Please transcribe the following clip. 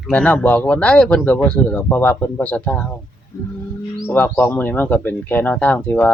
แม่นเฮาบอกว่าได้เพิ่นก็บ่ซื้อดอก เพราะว่าเพิ่นบ่ศรัทธาเฮา เพราะว่าของหมู่นี้มันก็เป็นแค่แนวทางที่ว่า